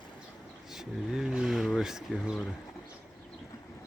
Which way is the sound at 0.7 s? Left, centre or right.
Centre.